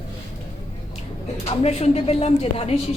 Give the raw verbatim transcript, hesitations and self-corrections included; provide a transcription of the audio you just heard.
আমরা শুনতে পেলাম যে ধানের শীষ।